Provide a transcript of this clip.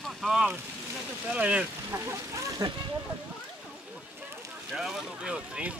Fotógrafo, atropela ele. Chama no meu 30.